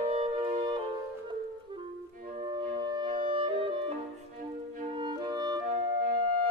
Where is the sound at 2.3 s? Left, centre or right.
Centre.